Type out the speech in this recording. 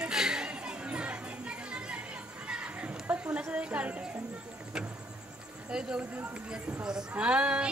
पण कुणाच्या तरी कार्यक्रम. तरी दोघ दिवस पोरं. हा.